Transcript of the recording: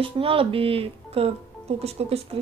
Lebih ke cookies-cookies.